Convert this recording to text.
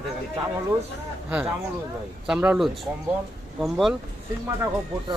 দেখেন চামলুস। হ্যাঁ। চামলুস ভাই। চামড়া লুজ। কম্বল। কম্বল। সিং মাথা খুব।